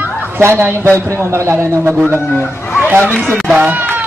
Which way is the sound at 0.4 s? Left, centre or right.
Right.